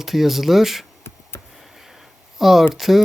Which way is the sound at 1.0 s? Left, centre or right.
Left.